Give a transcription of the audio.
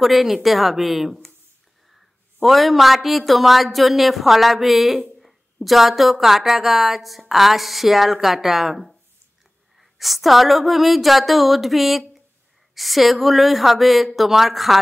করে নিতে হবে। ওই মাটি তোমার জন্যে ফলাবে যত কাটা গাছ আর শিয়াল কাটা। স্থলভূমির যত উদ্ভিদ সেগুলোই হবে তোমার।